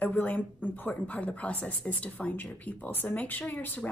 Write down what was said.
A really important part of the process is to find your people. So make sure you're surrounded.